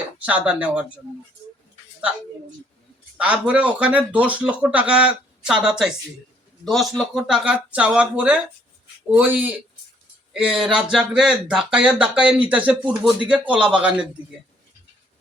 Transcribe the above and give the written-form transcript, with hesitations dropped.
চাঁদা নেওয়ার জন্য। তারপরে ওখানে 10 লক্ষ টাকা চাঁদা চাইছে। 10 লক্ষ টাকা চাওয়ার পরে ওই রাজ্জাকরে ধাক্কাইয়া ধাক্কাইয়া নিতেছে পূর্ব দিকে, কলা বাগানের দিকে।